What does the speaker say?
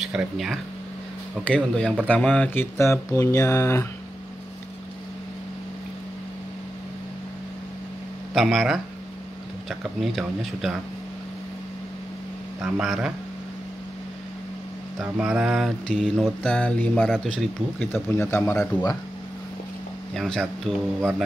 Subscribe-nya. Oke, untuk yang pertama kita punya Tamara. Cakep nih daunnya sudah. Tamara. Tamara di nota 500.000. Kita punya Tamara 2. Yang satu warna.